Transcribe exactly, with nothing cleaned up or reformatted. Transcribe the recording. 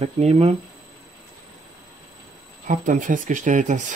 Wegnehme. Hab dann festgestellt, dass